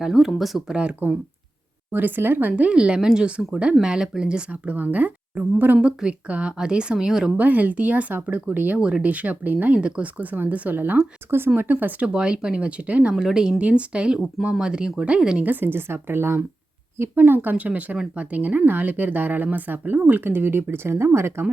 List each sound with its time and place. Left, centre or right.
0.0 s speech: centre
0.7 s speech: right
1.9 s a woman's voice: right
2.5 s speech: right
4.7 s a woman's voice: right
5.8 s speech: centre
7.3 s a woman's voice: right
11.3 s a woman's voice: right
12.0 s speech: centre
13.1 s speech: centre
13.6 s speech: right
15.6 s speech: right
17.2 s a woman's voice: right